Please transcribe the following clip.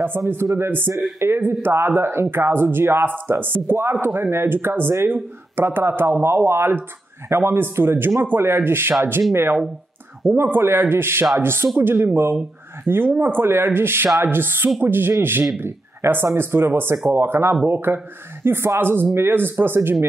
Essa mistura deve ser evitada em caso de aftas. O quarto remédio caseiro para tratar o mau hálito é uma mistura de uma colher de chá de mel, uma colher de chá de suco de limão e uma colher de chá de suco de gengibre. Essa mistura você coloca na boca e faz os mesmos procedimentos.